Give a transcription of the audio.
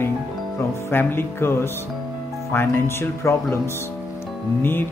From family curse, financial problems, need.